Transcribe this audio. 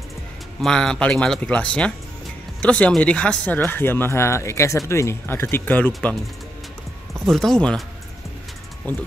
Paling mantap di kelasnya. Terus yang menjadi khas adalah Yamaha XSR itu ini ada 3 lubang. Aku baru tahu malah. Untuk